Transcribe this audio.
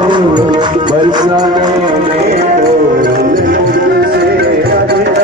बरसाने में।